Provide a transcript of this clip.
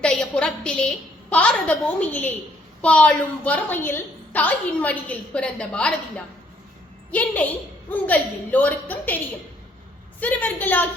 புறத்திலே பாரத பூமியிலே பாழும் வறுமையில் தாயின் மடியில் பிறந்த பாரதி நான். என்னை உங்கள் எல்லோருக்கும் தெரியும். சிறுவர்களாகிய